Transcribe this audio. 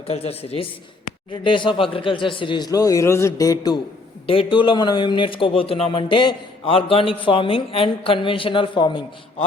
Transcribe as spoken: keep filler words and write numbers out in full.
Agriculture series hundred days of agriculture సిరీస్లో ఈరోజు day two. Day టూలో మనం ఏం నేర్చుకోబోతున్నామంటే organic farming and conventional farming.